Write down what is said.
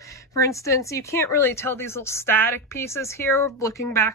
For instance, you can't really tell these little static pieces here looking back.